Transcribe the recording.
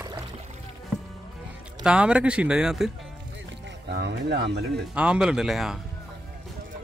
താമര കൃഷി ഉണ്ട് അതിനകത്ത്? ആമ്പലുണ്ട്. ആമ്പലുണ്ട് അല്ലേ? ആ.